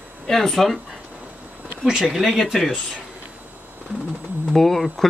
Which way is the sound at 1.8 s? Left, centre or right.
Centre.